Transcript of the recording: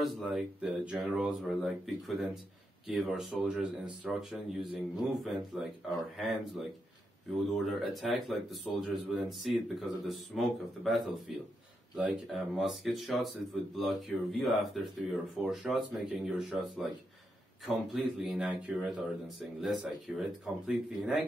Like the generals were like, we couldn't give our soldiers instruction using movement, like our hands, like we would order attack, like the soldiers wouldn't see it because of the smoke of the battlefield. Like musket shots, it would block your view after 3 or 4 shots, making your shots like completely inaccurate, or than saying less accurate, completely inaccurate.